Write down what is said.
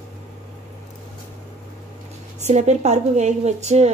சில பேர் பருப்பு வேக வச்சு